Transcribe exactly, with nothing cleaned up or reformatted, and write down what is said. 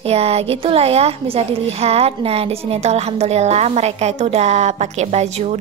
Ya gitulah ya, bisa dilihat. Nah, di sini tuh alhamdulillah mereka itu udah pakai baju.